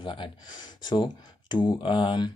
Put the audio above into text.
Ad. So to